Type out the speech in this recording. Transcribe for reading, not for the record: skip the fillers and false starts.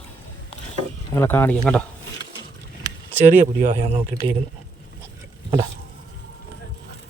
നിങ്ങളെ കാണിക്കാം കേട്ടോ. ചെറിയ പുലിവാഹയാണ് നമുക്ക് കിട്ടിയേക്കുന്നത് കണ്ടോ.